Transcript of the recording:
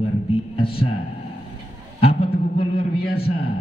Luar biasa. Apa tu kukua luar biasa?